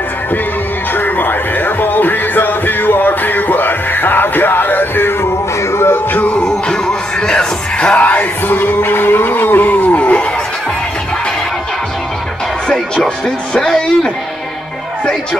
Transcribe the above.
Be true, my memories of you are few, but I've got a new view, the cuckoo's nest I flew. Say just insane. Say just.